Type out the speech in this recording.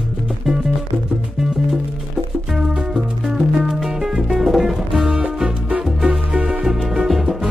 (no speech)